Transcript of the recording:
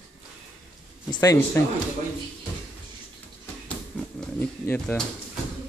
Не стоим, не стоим. Это.